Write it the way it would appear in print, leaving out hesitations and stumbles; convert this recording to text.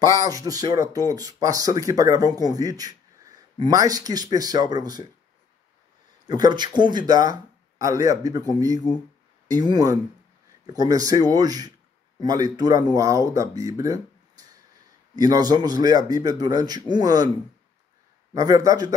Paz do Senhor a todos. Passando aqui para gravar um convite mais que especial para você. Eu quero te convidar a ler a Bíblia comigo em um ano. Eu comecei hoje uma leitura anual da Bíblia e nós vamos ler a Bíblia durante um ano. Na verdade,